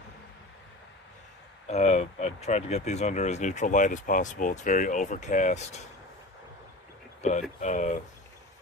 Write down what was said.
I tried to get these under as neutral light as possible. It's very overcast, but.